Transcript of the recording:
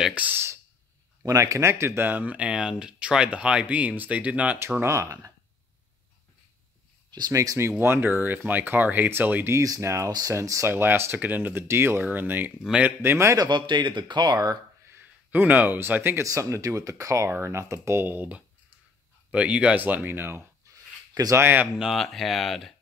When I connected them and tried the high beams, they did not turn on. Just makes me wonder if my car hates LEDs now since I last took it into the dealer, and they might have updated the car. Who knows? I think it's something to do with the car, not the bulb. But you guys let me know. Because I have not had